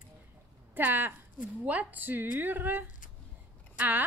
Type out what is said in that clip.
Ta voiture a.